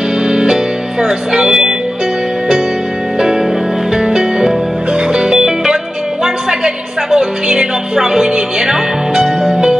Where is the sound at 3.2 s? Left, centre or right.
Centre.